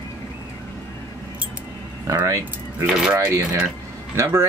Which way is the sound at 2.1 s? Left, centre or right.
Right.